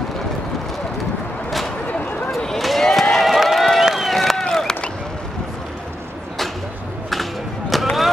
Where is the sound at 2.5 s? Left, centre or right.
Centre.